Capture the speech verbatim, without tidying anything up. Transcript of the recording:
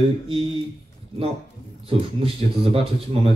I no cóż, musicie to zobaczyć. Mam